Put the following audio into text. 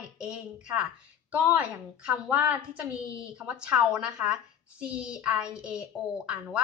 เองค่ะ ก็อย่างคำว่าที่จะมีคำว่าเชานะคะ CIAO อ่านว่า